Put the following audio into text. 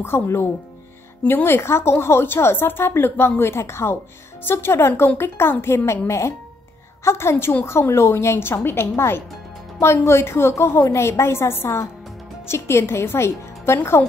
Khổng lồ. Những người khác cũng hỗ trợ rót pháp lực vào người Thạch Hạo, giúp cho đòn công kích càng thêm mạnh mẽ. Hắc thần trùng khổng lồ nhanh chóng bị đánh bại. Mọi người thừa cơ hội này bay ra xa. Trích Tiên thấy vậy, vẫn không.